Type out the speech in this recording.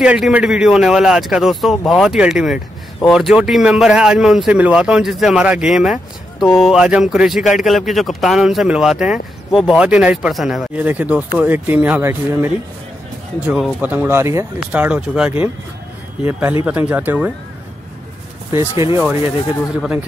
Ultimate video होने वाला आज का दोस्तों, बहुत ही अल्टीमेट। और जो टीम मेंबर है आज मैं उनसे मिलवाता हूँ जिससे हमारा गेम है। तो आज हम कुरैशी काइट क्लब के जो कप्तान हैं उनसे मिलवाते हैं, वो बहुत ही नाइस पर्सन है। ये देखिए दोस्तों, एक टीम यहाँ बैठी हुई है मेरी जो पतंग उड़ा रही है। स्टार्ट हो चुका है गेम। ये पहली पतंग जाते हुए पेश के लिए, और ये देखिए दूसरी पतंग।